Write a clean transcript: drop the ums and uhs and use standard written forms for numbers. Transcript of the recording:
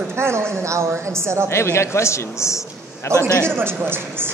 Panel in an hour and set up. Hey, we got questions. How about we did get a bunch of questions.